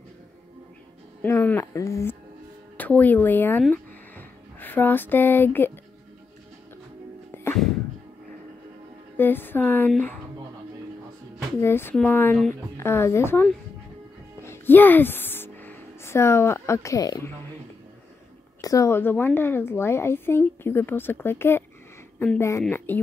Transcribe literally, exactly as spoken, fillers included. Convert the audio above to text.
Um, Toyland, Frost Egg, this one, this one, uh, this one? Yes! So, okay. So, the one that is light, I think, you could supposed to click it, and then you